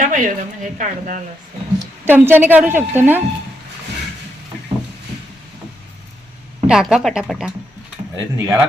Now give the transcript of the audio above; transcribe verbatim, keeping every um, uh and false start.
पाहिजे होता, म्हणजे काढता आला असतं. चमच्याने काढू शकतो ना? टाका पटापटा. अरे, निघाला.